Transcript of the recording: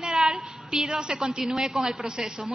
General, pido se continúe con el proceso.